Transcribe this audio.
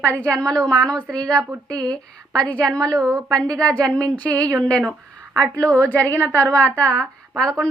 10 జన్మలు మానవ స్త్రీగా పుట్టి 10 జన్మలు పందిగా జన్మించి యుండెను. అట్లు జరిగిన తరువాత 11.